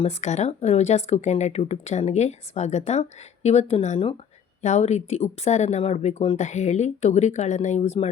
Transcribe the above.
ನಮಸ್ಕಾರ, ರೋಜಾಸ್ cook and at YouTube ಚಾನಲ್ಗೆ ಸ್ವಾಗತ. ಇವತ್ತು ನಾನು ಯಾವ ರೀತಿ ಉಪ್ಸಾರನ್ನು ಮಾಡಬೇಕು ಅಂತ ಹೇಳಿ ತೊಗರಿ ಕಾಳನ್ನು ಯೂಸ್.